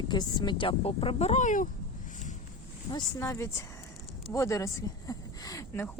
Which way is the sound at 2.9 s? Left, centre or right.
Centre.